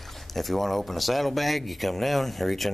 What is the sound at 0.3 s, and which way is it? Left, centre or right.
Speech, centre.